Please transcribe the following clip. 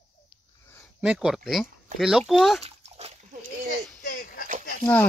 Me corté. ¡Qué loco, ¿eh? No.